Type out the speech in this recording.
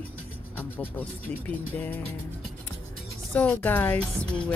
And Bobo sleeping there. So guys, we were